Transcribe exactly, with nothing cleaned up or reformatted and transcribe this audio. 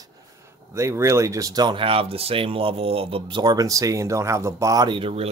They really just don't have the same level of absorbency and don't have the body to really